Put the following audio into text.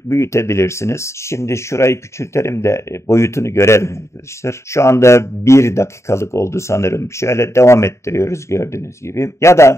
Büyütebilirsiniz. Şimdi şurayı küçültelim de boyutunu görelim arkadaşlar. Şu anda 1 dakikalık oldu sanırım. Şöyle devam ettiriyoruz gördüğünüz gibi. Ya da